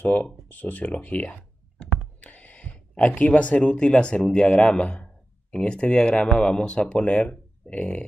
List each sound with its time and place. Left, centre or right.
0.0 s speech: left